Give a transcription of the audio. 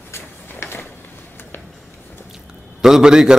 తదుపరి.